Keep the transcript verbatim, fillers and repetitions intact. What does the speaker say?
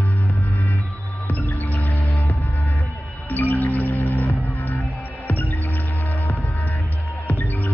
(no speech)